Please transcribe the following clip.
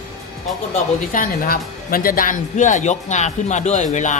พอกด drop position เห็นไหมครับ มันจะดันเพื่อยกงาขึ้นมาด้วยเวลา